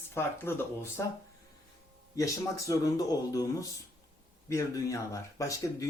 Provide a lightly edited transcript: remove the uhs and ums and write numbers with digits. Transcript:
Farklı da olsa yaşamak zorunda olduğumuz bir dünya var. Başka bir